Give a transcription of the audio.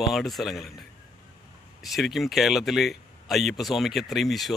ഒരുപാട് സ്ഥലങ്ങളുണ്ട്. ശരിക്കും കേരളത്തിൽ അയ്യപ്പസ്വാമിക്ക് എത്രയും വിശ്വാസം.